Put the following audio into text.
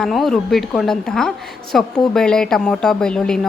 ನಾನು ರುಬ್ಬಿಟ್ಕೊಂಡಂತಹ ಸೊಪ್ಪು, ಬೇಳೆ, ಟೊಮೊಟೊ, ಬೆಳ್ಳುಳ್ಳಿನ.